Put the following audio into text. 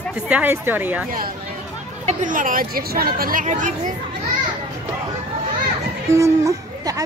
تستاهل ستوريات. أحب المراجيح، شلون اطلعها اجيبها؟ يما.